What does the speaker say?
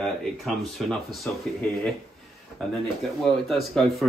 It comes to another socket here, and then it does go through.